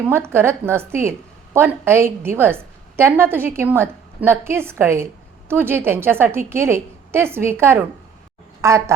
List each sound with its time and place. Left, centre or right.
0.0 s a woman's voice: centre